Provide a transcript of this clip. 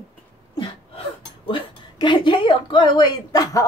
我感觉有怪味道。